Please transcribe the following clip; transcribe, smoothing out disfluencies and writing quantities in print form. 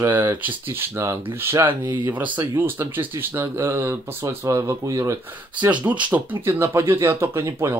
Частично англичане, Евросоюз там частично посольство эвакуирует. Все ждут, что Путин нападет, я только не понял.